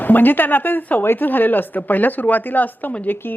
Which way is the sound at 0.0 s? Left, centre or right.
Left.